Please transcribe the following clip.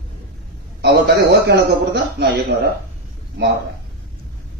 அவர் கதை ஓகே ஆனதுக்கப்புறம் தான் நான் இயக்குனராக மாறுறேன்.